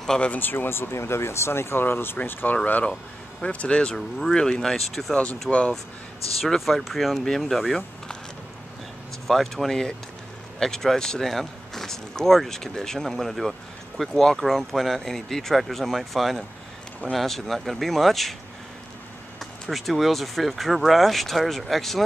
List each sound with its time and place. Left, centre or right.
0.0 s speech: centre
0.3 s speech: left
2.2 s speech: left
3.9 s speech: centre
9.3 s speech: centre
19.7 s speech: centre